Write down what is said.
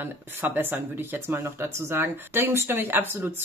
Verbessern, würde ich jetzt mal noch dazu sagen. Dem stimme ich absolut zu.